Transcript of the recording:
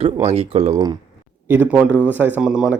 வாங்கிக் கொள்ளவும். இது போன்ற விவசாய சம்பந்தமான.